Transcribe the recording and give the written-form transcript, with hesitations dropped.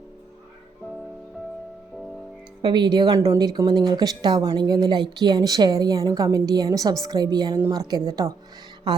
അപ്പോൾ വീഡിയോ കണ്ടുകൊണ്ടിരിക്കുമ്പോൾ നിങ്ങൾക്ക് ഇഷ്ടമാവുകയാണെങ്കിൽ ഒന്ന് ലൈക്ക് ചെയ്യാനും ഷെയർ ചെയ്യാനും കമൻറ്റ് ചെയ്യാനും സബ്സ്ക്രൈബ് ചെയ്യാനൊന്നും മറക്കരുത് കേട്ടോ.